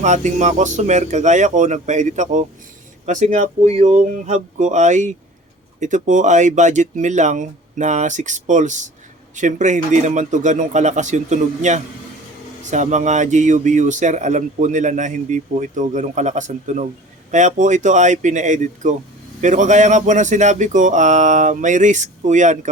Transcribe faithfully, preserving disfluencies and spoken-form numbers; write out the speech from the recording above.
Ating mga customer, kagaya ko, nagpa-edit ako. Kasi nga po yung hub ko ay, ito po ay budget meal lang na six poles. Siyempre, hindi naman to ganong kalakas yung tunog niya. Sa mga G U B user, alam po nila na hindi po ito ganong kalakas ang tunog. Kaya po ito ay pina-edit ko. Pero kagaya nga po ng sinabi ko, uh, may risk po yan.